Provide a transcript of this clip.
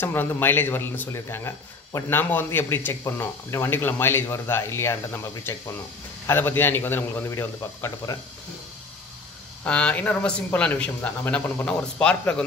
Customer வந்து mileage வரலன்னு சொல்லியிருக்காங்க. பட் நாம் வந்து எப்படி செக் பண்ணோம் அப்படின்னா, வண்டிக்குள்ளே மைலேஜ் வருதா இல்லையான்றதை நம்ம எப்படி செக் பண்ணோம், அதை பற்றி தான் இன்றைக்கி வந்து உங்களுக்கு வந்து வீடியோ வந்து காட்ட போகிறேன். இன்னும் ரொம்ப சிம்பிளான விஷயம் தான். நம்ம என்ன பண்ண போறோம்னா, ஒரு ஸ்பார்க் ப்ளக் வந்து